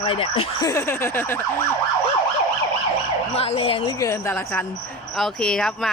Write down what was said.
อะไรเนี่ย มาแรงเหลือเกินแต่ละคัน โอเคครับมา